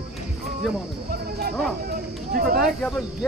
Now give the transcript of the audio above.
ये मारेगा, हाँ ठीक होता है क्या? तो ये।